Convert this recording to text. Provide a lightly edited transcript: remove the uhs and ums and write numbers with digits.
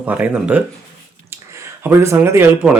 പറയുന്നുണ്ട്. അപ്പോൾ ഇത് സംഗതി എളുപ്പമാണ്.